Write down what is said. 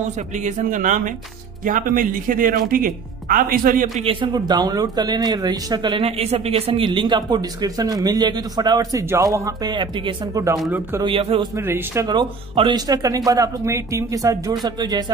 उस एप्लीकेशन का नाम है, यहाँ पे मैं लिखे दे रहा हूँ, ठीक है। आप इस वाली एप्लीकेशन को डाउनलोड कर लेना या रजिस्टर कर लेना। इस एप्लीकेशन की लिंक आपको डिस्क्रिप्शन में मिल जाएगी, तो फटाफट से जाओ वहां पे एप्लीकेशन को डाउनलोड करो या फिर उसमें रजिस्टर करो। और रजिस्टर करने के बाद आप लोग मेरी टीम के साथ जुड़ सकते हो। जैसे।